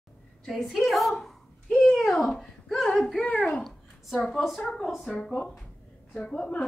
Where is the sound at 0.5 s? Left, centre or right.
Centre.